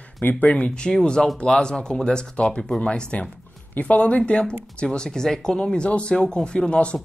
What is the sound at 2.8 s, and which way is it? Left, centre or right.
Speech, left.